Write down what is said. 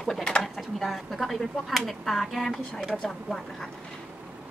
ขวดใหญ่แบบนี้ใส่ช่องนี้ได้ แล้วก็อันนี้เป็นพวก palette ตาแก้มที่ใช้ประจำทุกวันนะคะ